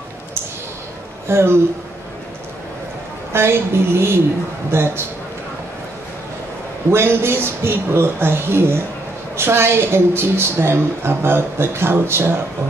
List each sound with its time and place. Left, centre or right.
1.2 s speech: right
3.3 s a woman's voice: right
6.9 s a woman's voice: right